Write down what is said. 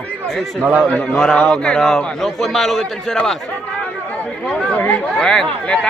Sí, no era out, no era out. No fue malo de tercera base. Bueno, le está.